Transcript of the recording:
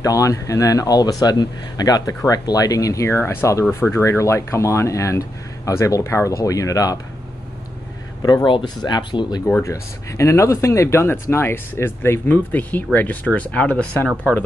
On, and then all of a sudden I got the correct lighting in here. I saw the refrigerator light come on and I was able to power the whole unit up. But overall, this is absolutely gorgeous. And another thing they've done that's nice is they've moved the heat registers out of the center part of the